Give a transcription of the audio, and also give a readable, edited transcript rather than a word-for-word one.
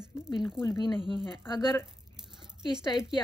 बिल्कुल भी नहीं है। अगर इस टाइप की।